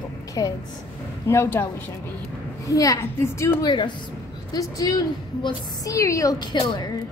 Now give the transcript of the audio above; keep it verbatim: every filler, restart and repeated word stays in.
Kids. No doubt we shouldn't be here. Yeah, this dude weird. This dude was serial killer.